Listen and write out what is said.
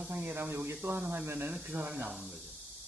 화상회의라면 여기 또 하나 화면에는 그 사람이 나오는 거죠.